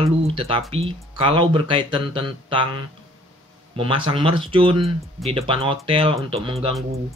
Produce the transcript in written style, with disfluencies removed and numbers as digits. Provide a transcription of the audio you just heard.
Tetapi kalau berkaitan tentang memasang mercun di depan hotel untuk mengganggu